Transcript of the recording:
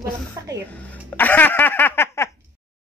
Walang sakit.